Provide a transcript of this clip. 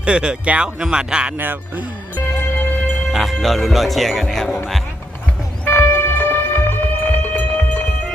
แก้วน้ำมาตรฐานนะครับ อ่ะรอลุ้นรอเชียร์กันนะครับผมอ่ะ